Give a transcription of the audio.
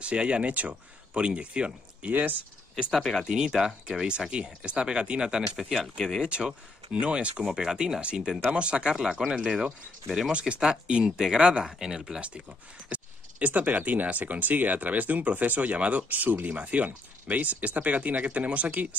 Se hayan hecho por inyección. Y es esta pegatinita que veis aquí, esta pegatina tan especial, que de hecho no es como pegatina. Si intentamos sacarla con el dedo, veremos que está integrada en el plástico. Esta pegatina se consigue a través de un proceso llamado sublimación. ¿Veis? Esta pegatina que tenemos aquí.